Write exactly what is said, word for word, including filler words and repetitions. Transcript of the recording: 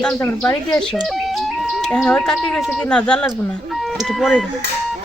আমার বাড়ি দিয়ে এসো। এখন ওই কাকি কইছে কি না যা লাগবো না, একটু পরে।